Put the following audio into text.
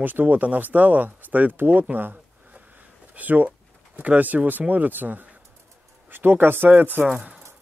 Потому что вот она встала, стоит плотно, все красиво смотрится. Что касается